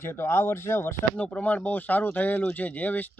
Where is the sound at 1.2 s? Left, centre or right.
Left.